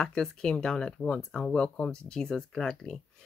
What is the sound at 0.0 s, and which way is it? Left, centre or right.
Speech, centre.